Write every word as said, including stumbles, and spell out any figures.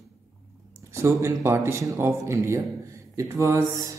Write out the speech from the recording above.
So in partition of India, it was